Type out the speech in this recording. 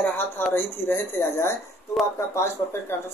रहा था, रही थी, रहे थे आ जाए तो वो आपका past perfect continuous.